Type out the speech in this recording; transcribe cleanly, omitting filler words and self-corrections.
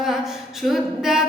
ಶುದ್ಧ.